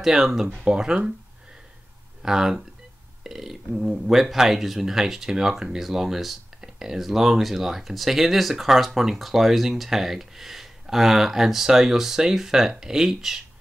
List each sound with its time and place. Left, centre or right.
0.0 s speech: centre
2.2 s speech: centre